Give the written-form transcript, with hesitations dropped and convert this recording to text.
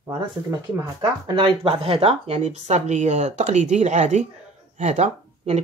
Voilà نسقمها كيما هكا. أنا غادي نطبع بهذا يعني بالصابلي التقليدي العادي هذا. يعني.